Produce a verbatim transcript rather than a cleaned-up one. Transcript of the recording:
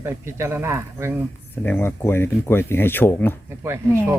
ไปพิจารณาเบิ่ง แสดงว่ากล้วยนี่เป็นกล้วยที่ให้โชคเนาะ ให้กล้วยให้โช